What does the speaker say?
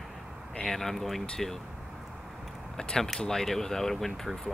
And I'm going to attempt to light it without a windproof